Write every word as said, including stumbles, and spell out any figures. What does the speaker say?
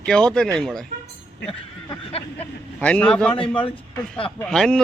કેહો તે નહીં મળે. હાઈનનું પાણી મળે છે. હાઈનનું.